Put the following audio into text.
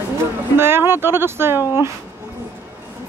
네, 하나 떨어졌어요.